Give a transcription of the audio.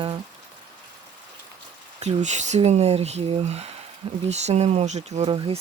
Ключ, всю енергію. Більше не можуть вороги.